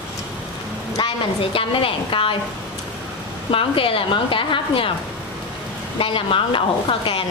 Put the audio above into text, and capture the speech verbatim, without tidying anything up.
Đây mình sẽ cho mấy bạn coi. Món kia là món cá hấp nha. Đây là món đậu hũ kho cà.